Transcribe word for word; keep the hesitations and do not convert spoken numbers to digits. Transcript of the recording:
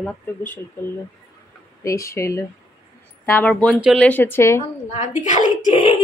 মাত্র গোসল করলো, ফ্রেশ হইলো। তা আমার বোন চলে এসেছে।